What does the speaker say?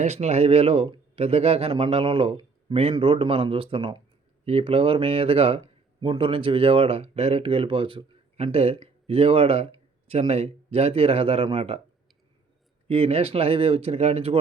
National హైవేలో పెద్దకాకాని మండలంలో main road మనం చూస్తున్నాం. ఈ ఫ్లైఓవర్ మీదుగా గుంటూరు నుంచి విజయవాడ డైరెక్ట్గా వెళ్ళిపోవచ్చు. అంటే విజయవాడ చెన్నై జాతీయ రహదారి అన్నమాట. ఈ నేషనల్ హైవే వచ్చిన కాడి నుంచి.